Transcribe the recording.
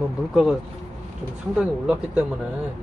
물가가 좀 상당히 올랐기 때문에.